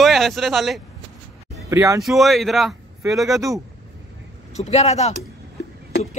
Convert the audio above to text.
ओए हंस रहे साले। प्रियांशु ओए इधर आ, फेल हो गया तू। छुप क्या रहा था? छुप।